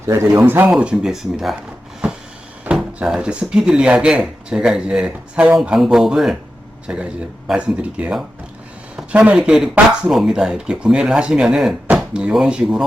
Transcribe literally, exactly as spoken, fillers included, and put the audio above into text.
제가 이제 영상으로 준비했습니다. 자, 이제 스피들리하게 제가 이제 사용 방법을 제가 이제 말씀드릴게요. 처음에 이렇게, 이렇게 박스로 옵니다. 이렇게 구매를 하시면은 이런 식으로.